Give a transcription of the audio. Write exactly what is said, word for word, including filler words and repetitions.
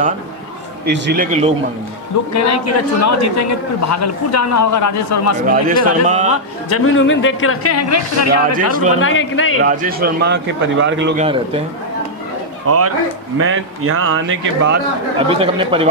इस जिले के लोग मांगेंगे। लोग कह रहे हैं कि अगर चुनाव जीतेंगे तो फिर भागलपुर जाना होगा राजेश वर्मा से। राजेश वर्मा जमीन उमीन देख के रखे हैं राजेश वर्मा कि नहीं? राजेश वर्मा के परिवार के लोग यहाँ रहते हैं और मैं यहाँ आने के बाद अभी तक अपने परिवार।